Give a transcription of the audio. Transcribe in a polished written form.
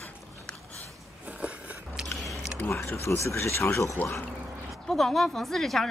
哇，这粉丝可是抢手货！不光光粉丝是抢手。